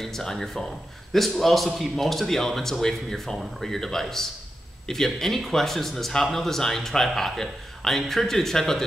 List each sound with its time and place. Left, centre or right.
0.0 s speech: centre